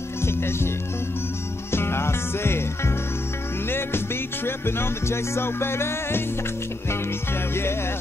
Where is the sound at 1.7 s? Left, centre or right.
Left.